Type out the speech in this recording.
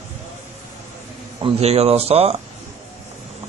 ठीक है दोस्तों।